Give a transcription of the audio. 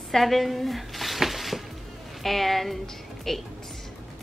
7, and 8.